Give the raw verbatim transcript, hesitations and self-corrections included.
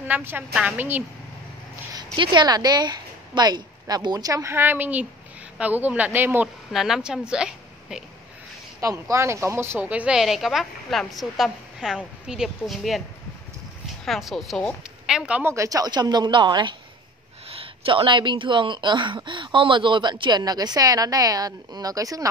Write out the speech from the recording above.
năm trăm tám mươi nghìn. Tiếp theo là D bảy là bốn trăm hai mươi nghìn. Và cuối cùng là D một là năm trăm rưỡi. Đấy. Tổng quan này có một số cái dề này các bác làm sưu tầm, hàng phi điệp vùng miền, hàng sổ số. Em có một cái chậu trầm đồng đỏ này. Chậu này bình thường hôm mà rồi vận chuyển là cái xe nó đè, nó cái sức nóng.